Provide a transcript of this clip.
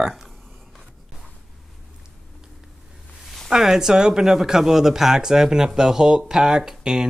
Alright, so I opened up a couple of the packs. I opened up the Hulk pack and